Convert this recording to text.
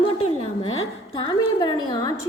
மட்டும் இல்லாமல் தாமிரபரணி ஆற்று.